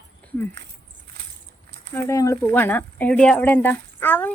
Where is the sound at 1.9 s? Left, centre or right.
Centre.